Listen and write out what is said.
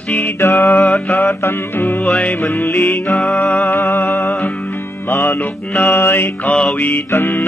Sida tatan uay menlinga, manok na'y kawitan.